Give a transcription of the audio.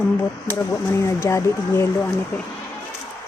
Ambot, murag wa man ni najadi og yelo ani kay.